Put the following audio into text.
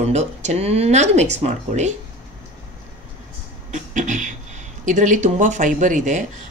ಚೆನ್ನಾಗಿ ಮಿಕ್ಸ್ ಮಾಡ್ಕೊಳ್ಳಿ. ಇದರಲ್ಲಿ ತುಂಬ ಫೈಬರ್ ಇದೆ.